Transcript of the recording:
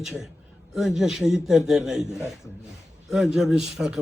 Önce Şehitler Derneği'ydi. Önce biz takım.